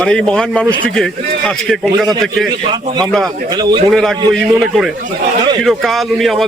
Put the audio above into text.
আর এই মহান মানুষটিকে আজকে কলকাতা থেকে আমরা মনে রাখবো এই মনে করে চিরকাল উনি আমাদের।